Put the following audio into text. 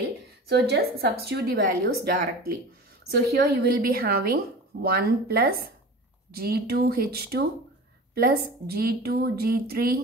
So just substitute the values directly. So here you will be having 1 plus G2H2 plus G2 G3.